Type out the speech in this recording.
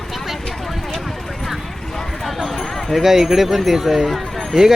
हे काय, इकडे पण तेच आहे. हे काय?